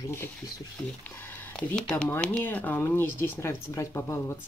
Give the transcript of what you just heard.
Не такие сухие. Витамания. Мне здесь нравится брать, побаловаться.